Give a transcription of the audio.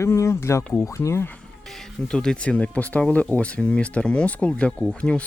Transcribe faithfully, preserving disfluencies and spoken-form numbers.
Для кухні. Туди цінник поставили. Ось він, містер Мускул для кухні.